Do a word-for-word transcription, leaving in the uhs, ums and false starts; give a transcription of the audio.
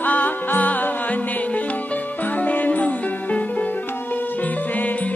အာနဲ့ညီပါလေနုကြည်စေ။